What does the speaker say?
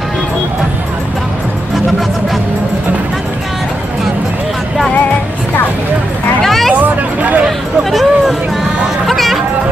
Guys, aduh. Oke.